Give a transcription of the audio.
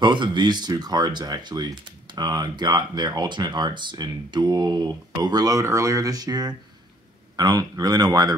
Both of these two cards actually got their alternate arts in Duel Overload earlier this year. I don't really know why they're